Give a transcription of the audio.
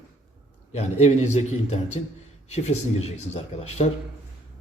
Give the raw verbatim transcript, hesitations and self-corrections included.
Yani evinizdeki internetin şifresini gireceksiniz arkadaşlar.